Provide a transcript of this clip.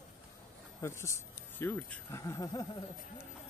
That's just huge.